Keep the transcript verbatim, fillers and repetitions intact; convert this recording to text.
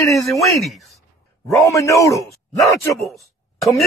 And weenies, Roman noodles, Lunchables, community.